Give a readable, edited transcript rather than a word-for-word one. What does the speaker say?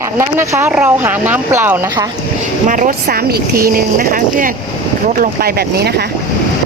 จากนั้นนะคะเราหาน้ำเปล่านะคะ มารดซ้ำอีกทีนึงนะคะ เพื่อนรดลงไปแบบนี้นะคะ